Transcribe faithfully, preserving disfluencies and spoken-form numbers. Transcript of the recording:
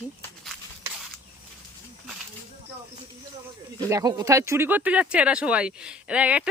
দেখো কোথায় চুরি করতে যাচ্ছে এরা সবাই। এরা এক একটা।